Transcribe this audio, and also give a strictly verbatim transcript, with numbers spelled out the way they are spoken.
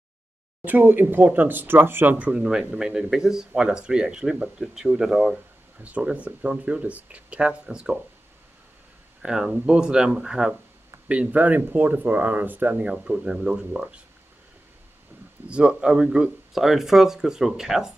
Two important structural protein domain, domain databases, well, there's three actually, but the two that are historical point of view is CATH and SCOP. And both of them have been very important for our understanding how protein evolution works. So I will go. So I will first go through CATH.